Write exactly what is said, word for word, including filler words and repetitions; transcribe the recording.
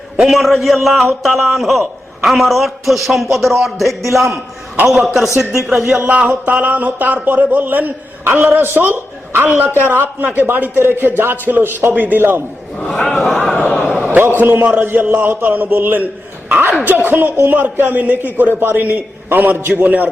উমর রাদিয়াল্লাহু তাআলা আনহু, আমার অর্থ সম্পদের অর্ধেক দিলাম। আবু বকর সিদ্দিক রাদিয়াল্লাহু তাআলা আনহু তারপরে বললেন, আল্লাহ রাসূল, আল্লাহকে আর আপনাকে বাড়িতে রেখে যা ছিল সবই দিলাম। তখন উমর রাদিয়াল্লাহু তাআলা আনহু বললেন, আজ যখন উমারকে আমি নেকি করে পারিনি, আমার জীবনে আর।